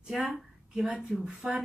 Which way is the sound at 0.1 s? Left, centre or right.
Centre.